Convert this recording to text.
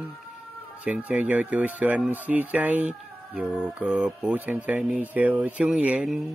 现在有就算是在，有个不存在你就重演。